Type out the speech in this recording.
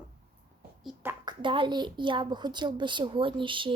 І так, далі я би хотіла би сьогодні ще.